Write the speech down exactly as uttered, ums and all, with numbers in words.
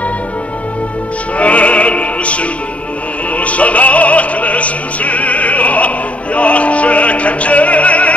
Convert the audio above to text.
Czemu się dusza nagle zburzyła, jak rzekę?